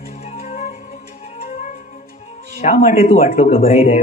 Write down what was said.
શા માટે તું આટલો ગભરાઈ રહ્યો?